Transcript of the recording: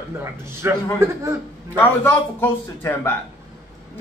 Not the show. I was awful close to 10 baht.